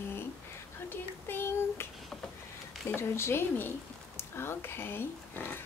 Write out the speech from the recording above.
How do you think? Little Jimmy. Okay.